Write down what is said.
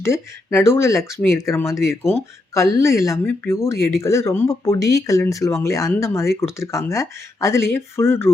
நடுவில் லக்ஷ்மி இருக்கிற மாதிரி இருக்கும். கல் எல்லாமே பியூர் எடிக்கல், ரொம்ப பொடி கல்லுன்னு சொல்லுவாங்களே அந்த மாதிரி கொடுத்துருக்காங்க. அதுலேயே ஃபுல்.